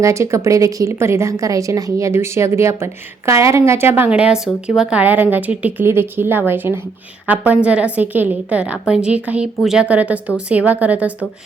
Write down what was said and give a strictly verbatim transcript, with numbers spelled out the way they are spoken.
रंगाचे कपडे देखील परिधान करायचे नाही. या दिवशी अगदी आपण काळ्या रंगाच्या बांगड्या असो किंवा काळ्या रंगाची टिकली देखील लावायची नाही. आपण जर असे केले तर आपण जी काही पूजा करत असतो, सेवा करत असतो.